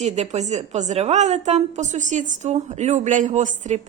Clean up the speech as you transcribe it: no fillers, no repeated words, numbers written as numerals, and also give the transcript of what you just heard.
Сусіди позривали там по сусідству, люблять гострі.